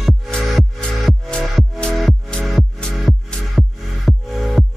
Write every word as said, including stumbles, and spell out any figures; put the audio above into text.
(no speech)